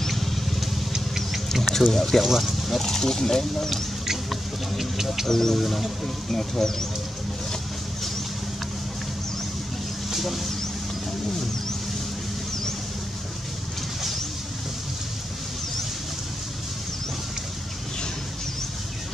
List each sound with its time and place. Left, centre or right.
0.0 s vehicle: centre
0.9 s vehicle: centre
1.5 s speech: centre
5.3 s speech: centre
5.6 s music: centre
6.3 s speech: centre
10.1 s speech: centre